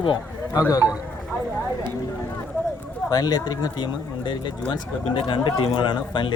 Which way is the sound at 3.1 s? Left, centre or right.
Left.